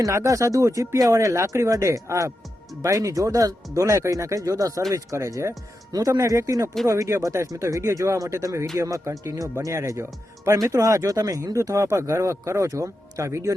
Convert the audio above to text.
નાગા સાધુઓ ચીપિયા વડે, લાકડી વડે આ ભાઈની જોરદાર ધોલાઈ કરી નાખે છે, જોરદાર સર્વિસ કરે છે. હું તમને વ્યક્તિનો પૂરો વિડીયો બતાવીશ મિત્રો. વિડીયો જોવા માટે તમે વિડીયોમાં કન્ટિન્યુ બન્યા રહેજો. પણ મિત્રો હા, જો તમે હિન્દુ થવા પર ગર્વ કરો છો તો આ વિડીયો.